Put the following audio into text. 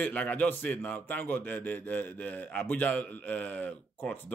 Like I just said now, thank God the Abuja court.